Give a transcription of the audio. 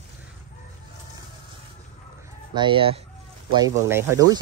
Này quay vườn này hơi đuối.